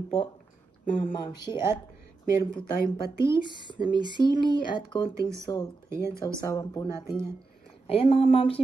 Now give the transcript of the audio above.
Po, mga mamshi. At meron po tayong patis na may sili at konting salt. Ayan, sausawan po natin yan. Ayan mga mamshi.